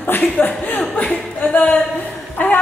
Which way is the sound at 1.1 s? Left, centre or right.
Left.